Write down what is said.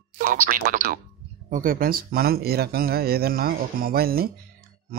Home screen 1 of 2. Okay friends, మనం ఈ రకంగా ఏదన్నా ఒక మొబైల్ని.